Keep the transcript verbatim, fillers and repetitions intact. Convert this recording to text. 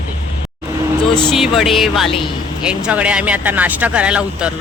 जोशी वडेवाले यांच्याकडे आम्ही आता नाश्ता करायला उतरलो.